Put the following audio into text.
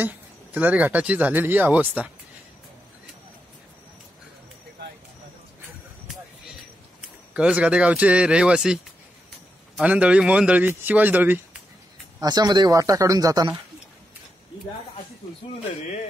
तिलारी घाटाची झालेली ही अवस्था. कळसगादे गावचे रहिवासी आनंद दळवी, मोहन दळवी, शिवाजी दळवी अशामध्ये वाटा काढून जाताना. रे.